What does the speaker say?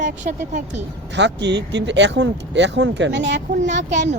একসাথে থাকি। থাকি, কিন্তু এখন এখন কেন? মানে এখন না কেন?